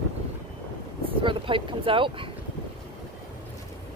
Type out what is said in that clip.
This is where the pipe comes out.